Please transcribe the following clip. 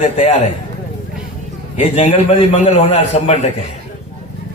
तयार आहे. हे जंगलमध्ये मंगल होणार 100%.